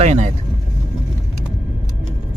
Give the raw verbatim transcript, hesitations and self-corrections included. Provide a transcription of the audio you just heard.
Line आहेत.